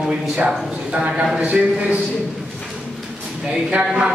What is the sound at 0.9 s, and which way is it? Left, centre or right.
A man's voice, right.